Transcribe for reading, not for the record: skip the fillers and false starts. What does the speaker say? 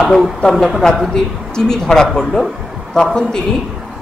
উত্তম যখন রাজনীতির টিবি ধরা পড়লো, তখন তিনি